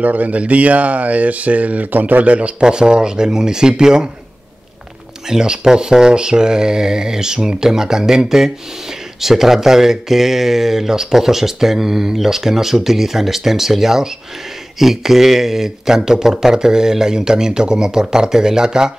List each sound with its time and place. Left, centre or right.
0.0 s speech: right
0.4 s speech: right
2.6 s speech: right
5.2 s speech: right